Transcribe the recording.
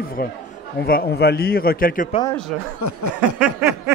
On va lire quelques pages.